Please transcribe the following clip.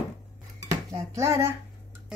La clara.